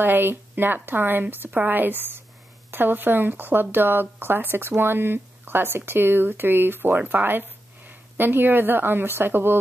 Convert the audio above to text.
Play, Naptime, Surprise, Telephone, Club Dog, Classics 1, Classic 2, 3, 4, and 5. Then here are the recyclables.